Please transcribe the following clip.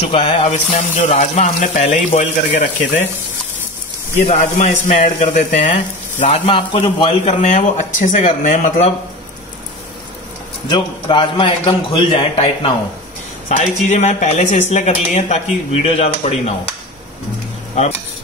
चुका है। अब इसमें हम जो राजमा हमने पहले ही बॉईल करके रखे थे, ये राजमा इसमें ऐड कर देते हैं। राजमा आपको जो बॉईल करने हैं वो अच्छे से करने हैं, मतलब जो राजमा एकदम घुल जाए, टाइट ना हो। सारी चीजें मैं पहले से इसलिए कर ली हैं ताकि वीडियो ज्यादा बड़ी ना हो। और।